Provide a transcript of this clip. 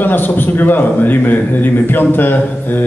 Natomiast obsługiwałem Limy piąte.